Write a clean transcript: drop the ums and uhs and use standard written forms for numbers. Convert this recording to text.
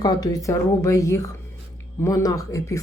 Катуються, робить їх монах.